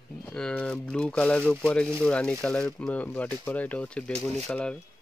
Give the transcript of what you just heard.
Blue কালারের উপরে কিন্তু রানী কালার বাটিক করা। এটা হচ্ছে বেগুনি কালার।